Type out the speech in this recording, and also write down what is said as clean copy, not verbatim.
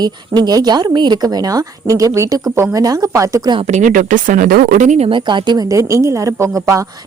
நீங்க யாருமே இருக்க வேணாம், நீங்க வீட்டுக்கு போங்க, நாங்க பாத்துக்கிறோம் அப்படின்னு டாக்டர் சொன்னதும் உடனே நம்ம கார்த்தி வந்து நீங்க எல்லாரும் போங்கப்பா,